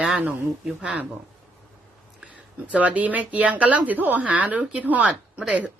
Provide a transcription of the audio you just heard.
จ้าน้องยุพาบอก สวัสดีแม่เจียงกำลังสิโทรหาดูคิดฮอดไม่ได้